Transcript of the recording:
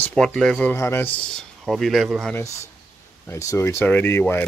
Sport level harness, hobby level harness. Right, so it's already wired.